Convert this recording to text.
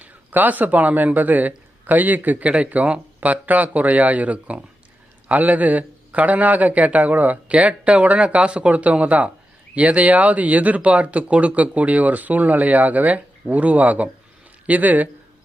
காசு பணம் என்பது கைக்கு கிடைக்கும், பற்றாக்குறையாக இருக்கும். அல்லது கடனாக கேட்டால் கூட கேட்ட உடனே காசு கொடுத்தவங்க தான் எதையாவது எதிர்பார்த்து கொடுக்கக்கூடிய ஒரு சூழ்நிலையாகவே உருவாகும். இது.